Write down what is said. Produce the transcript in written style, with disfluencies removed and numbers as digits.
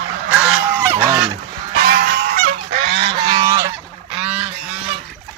Ayan.